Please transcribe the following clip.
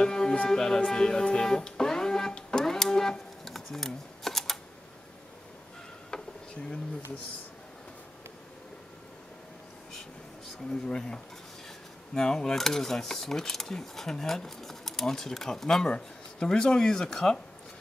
Use the bed as a table. Okay, I'm gonna move this. Just gonna leave it right here. Now, what I do is I switch the printhead onto the cup. Remember, the reason we use a cup